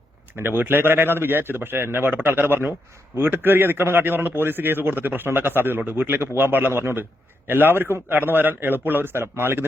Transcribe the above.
എന്റെ വീട്ടിലേക്ക് വരാനായിരുന്നു വിചാരിച്ചത്. പക്ഷേ എന്നെ വേണ്ടപ്പെട്ട ആൾക്കാർ പറഞ്ഞു വീട്ടിൽ കയറിയ അതിക്രമം കാട്ടിയെന്ന് പറഞ്ഞിട്ട് പോലീസ് കേസ് കൊടുത്തിട്ട് പ്രശ്നം ഉണ്ടാക്കാൻ സാധ്യതയുണ്ട്, വീട്ടിലേക്ക് പോകാൻ പാടില്ല എന്ന് പറഞ്ഞുകൊണ്ട് എല്ലാവർക്കും കടന്നു വരാൻ എളുപ്പമുള്ള ഒരു സ്ഥലം മാലിക്.